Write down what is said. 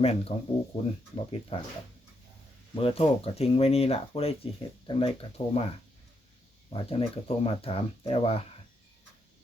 ม่นของปู่ขุนบ่ผิดพลาดครับ เบอร์โทรก็ทิ้งไว้นี่ละผู้ใดสิเฮ็ดจังใดก็โทรมา ว่าจังใดก็โทรมาถาม แต่ว่า